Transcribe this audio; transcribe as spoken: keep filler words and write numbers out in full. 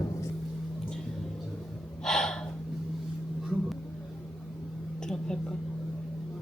드랍할까?